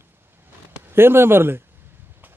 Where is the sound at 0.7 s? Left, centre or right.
Right.